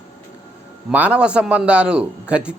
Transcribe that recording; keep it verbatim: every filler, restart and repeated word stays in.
మానవ సంబంధాలు గతి.